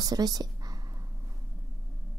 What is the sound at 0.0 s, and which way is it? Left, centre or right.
Speech, right.